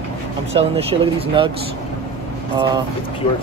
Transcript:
I'm selling this shit. Look at these nugs. It's pure.